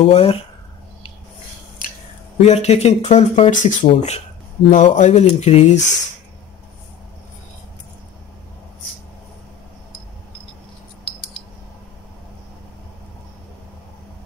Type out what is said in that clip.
Wire. We are taking 12.6 volt. Now I will increase.